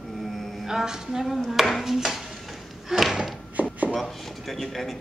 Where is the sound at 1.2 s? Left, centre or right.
Centre.